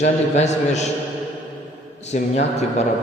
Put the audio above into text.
Jeżeli weźmiesz ziemniaki.